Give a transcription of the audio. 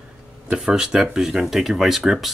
The first step is you're going to take your vice grips.